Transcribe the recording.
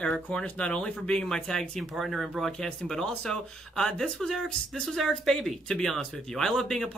Eric Cornish, not only for being my tag team partner in broadcasting, but also this was Eric's baby, to be honest with you. I love being a part.